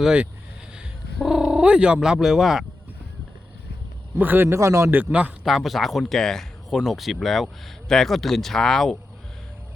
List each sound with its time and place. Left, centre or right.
0.0 s speech: centre
4.2 s a man's voice: right
4.9 s a man's voice: right
5.1 s speech: centre
5.5 s speech: centre